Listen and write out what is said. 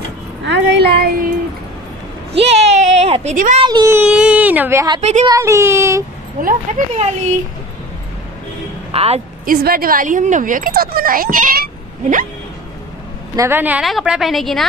आ गई लाइट। ये हैप्पी दिवाली नव्या, हैप्पी दिवाली बोलो, हैप्पी दिवाली। आज इस बार दिवाली हम नव्या के साथ मनाएंगे, है ना? नव्या नया नया कपड़ा पहनेगी ना।